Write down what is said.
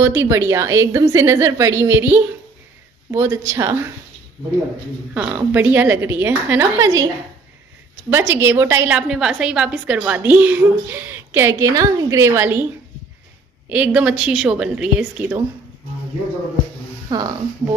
बहुत ही बढ़िया, एकदम से नजर पड़ी मेरी, बहुत अच्छा। बढ़िया लग रही है। हाँ बढ़िया लग रही है, है ना पापा जी? बच गए वो टाइल आपने सही वापस करवा दी कह के ना, ग्रे वाली एकदम अच्छी शो बन रही है इसकी तो। हाँ, ये जबरदस्त है। हाँ।